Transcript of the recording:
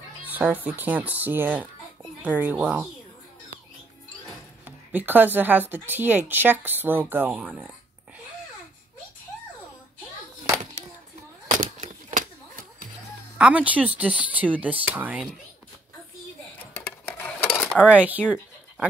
Sorry if you can't see it very well. Because it has the THX logo on it. I'm gonna choose this two this time. Alright, here. I'm